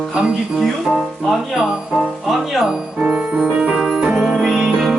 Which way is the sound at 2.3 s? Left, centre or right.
Centre.